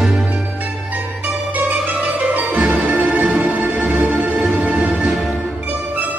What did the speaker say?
(no speech)